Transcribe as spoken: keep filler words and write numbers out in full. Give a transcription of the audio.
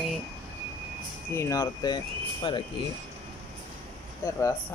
Y norte para aquí. Terraza.